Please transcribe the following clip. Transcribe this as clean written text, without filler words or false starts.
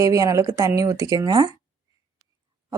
தேவையான அளவுக்கு தண்ணி ஊற்றிக்கோங்க.